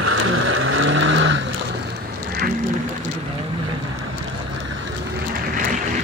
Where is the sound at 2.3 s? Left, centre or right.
Right.